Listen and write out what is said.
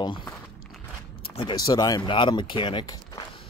Like I said, I am not a mechanic.